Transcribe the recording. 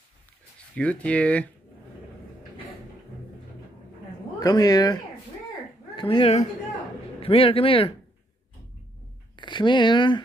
Cutie. Come here. Come here. Come here, come here. Come here.